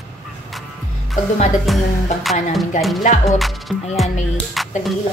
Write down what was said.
Pag dumadating yung bangka namin galing laot, ayan, may tag-ilang.